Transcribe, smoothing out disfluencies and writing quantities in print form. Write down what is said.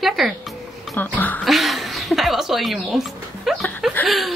Lekker. Hij was wel in je mond.